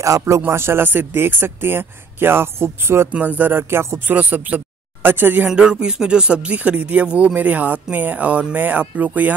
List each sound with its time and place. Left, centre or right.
0.5 s speech: right
3.1 s speech: right
4.1 s speech: right
5.5 s speech: centre; by 7.1 s right
7.1 s a sound: centre
7.3 s a sound: right
8.5 s speech: right